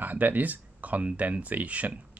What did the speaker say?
That is condensation.